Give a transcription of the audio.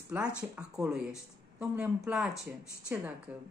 Place, acolo ești. Domnule, îmi place. Și ce dacă